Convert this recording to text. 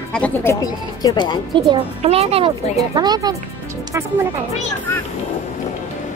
Picture ba yan? Video. Mamaya tayo mag-video. Mamaya tayo. Pasok muna tayo.